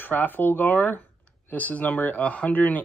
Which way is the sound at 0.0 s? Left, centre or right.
Left.